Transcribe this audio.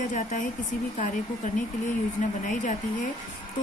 जाता है, किसी भी कार्य को करने के लिए योजना बनाई जाती है तो।